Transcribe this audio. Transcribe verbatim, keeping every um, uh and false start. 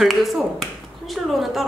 덜 돼서 컨실러는 따로.